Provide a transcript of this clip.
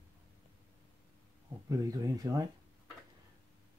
Or bluey green if you like.